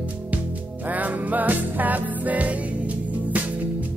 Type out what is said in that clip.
I must have faith.